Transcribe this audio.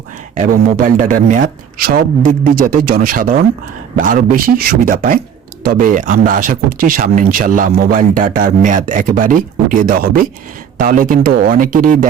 এবং মোবাইল ডাটার মেয়াদ সব দিক দিয়ে যাতে জনসাধারণ আরও বেশি সুবিধা পায়। তবে আমরা আশা করছি সামনে ইনশাল্লাহ মোবাইল ডাটার মেয়াদ একেবারেই উঠিয়ে দেওয়া হবে। তাহলে কিন্তু অনেকেরই।